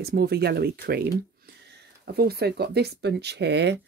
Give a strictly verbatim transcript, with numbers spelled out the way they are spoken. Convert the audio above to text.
It's more of a yellowy cream. I've also got this bunch here.